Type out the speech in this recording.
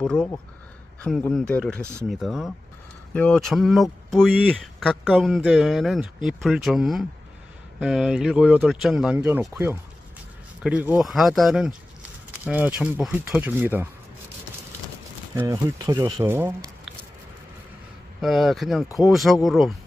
한 군데를 했습니다. 요 접목 부위 가까운 데는 잎을 좀 7, 8장 남겨놓고요. 그리고 하단은 전부 훑어줍니다. 훑어줘서 그냥 고속으로.